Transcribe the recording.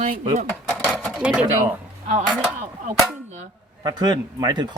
ปึ๊บ เนี่ยเดี๋ยว จะออก เอาอันนี้เอาขึ้นเหรอ ถ้าขึ้นหมายถึง